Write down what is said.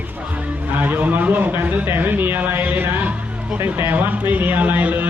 โยมมาร่วมกันตั้งแต่ไม่มีอะไรเลยนะ ตั้งแต่วัดไม่มีอะไรเลย